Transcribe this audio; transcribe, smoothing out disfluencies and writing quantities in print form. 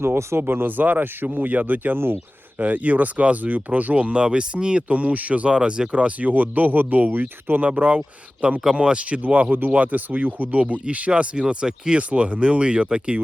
Особливо зараз, чому я дотягнув і розказую про жом навесні, тому що зараз якраз його догодовують, хто набрав там КАМАЗ чи два годувати свою худобу. І зараз він оце кисло гнилий, отакий.